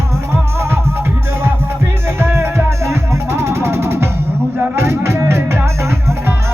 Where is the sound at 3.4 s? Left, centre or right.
Right.